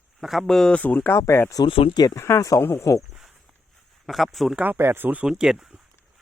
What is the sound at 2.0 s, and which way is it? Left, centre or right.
Speech, left.